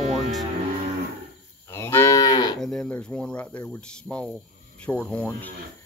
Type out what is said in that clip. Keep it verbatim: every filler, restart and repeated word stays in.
Horns. And then there's one right there with small short horns.